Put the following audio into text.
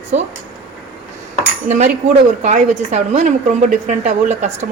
So இந்த மாதிரி கூட ஒரு காய் வச்சு சாப்பிடும்போது நமக்கு ரொம்ப டிஃப்ரெண்ட்டாகவோ இல்லை கஷ்டமோ.